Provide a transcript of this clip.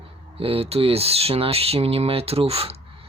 Tu jest 13 mm.